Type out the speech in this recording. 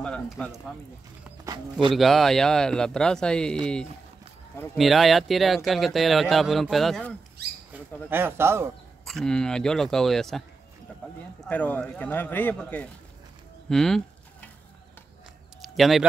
Para la familia. Hurgá allá la brasa y mira, allá tiré aquel que todavía le faltaba por un pedazo. Es asado. Yo lo acabo de hacer. Está caliente, pero que no se enfríe porque... Ya no hay brasa.